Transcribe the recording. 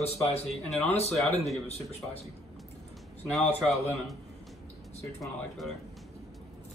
Was spicy, and then honestly, I didn't think it was super spicy. So now I'll try a lemon. See which one I like better.